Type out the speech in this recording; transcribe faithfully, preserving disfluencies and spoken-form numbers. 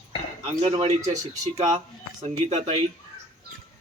अंगणवाडीच्या शिक्षिका संगीताताई.